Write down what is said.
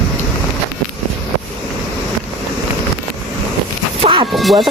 ฟาดหัว